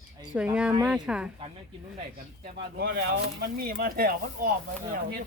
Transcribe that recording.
สวยงามมากค่ะ กันไม่กินนุ่นไหนกันแต่ว่า พอแล้วมันมีมาแล้วมันออกมาแล้ว เฮ็ด